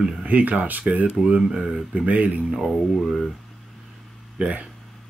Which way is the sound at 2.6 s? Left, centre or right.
Centre.